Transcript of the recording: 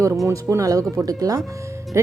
ஒரு 3 ஸ்பூன் அளவுக்கு போட்டுக்கலாம்.